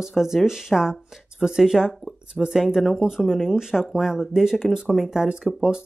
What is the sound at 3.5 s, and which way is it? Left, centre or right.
Speech, centre.